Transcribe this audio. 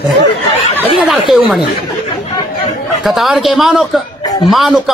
Kagina da kauma nin. Katawan ka i manuk, manuk a